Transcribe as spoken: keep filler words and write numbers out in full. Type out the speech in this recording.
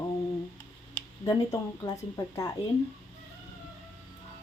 Ganitong klaseng pagkain.